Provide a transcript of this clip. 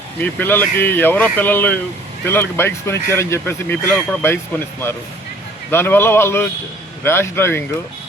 మీ పిల్లలకి ఎవరో పిల్లలకి బైక్స్ కొనిచ్చారని చెప్పేసి మీ పిల్లలు కూడా బైక్స్ కొనిస్తున్నారు. దానివల్ల వాళ్ళు ర్యాష్ డ్రైవింగ్.